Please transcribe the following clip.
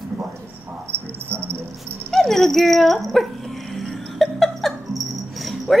Hey, little girl. Where